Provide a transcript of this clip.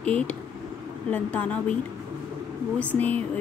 8 लंताना weed, वो इसने